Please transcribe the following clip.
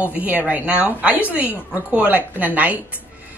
Over here right now. I usually record like in the night.